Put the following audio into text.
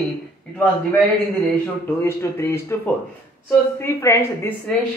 It was divided in the ratio 2:3:4. So see friends, this ratio.